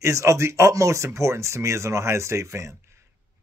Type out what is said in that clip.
is of the utmost importance to me as an Ohio State fan.